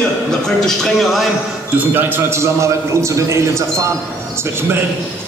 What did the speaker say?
Unser Projekt ist streng geheim. Wir dürfen gar nichts von der Zusammenarbeit mit uns und den Aliens erfahren. Das werde ich melden.